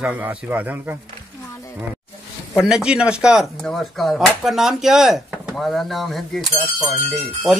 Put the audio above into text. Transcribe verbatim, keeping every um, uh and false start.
आशीर्वाद है उनका। पंडित जी नमस्कार। नमस्कार। आपका नाम क्या है? हमारा नाम है देशराज पांडे। और।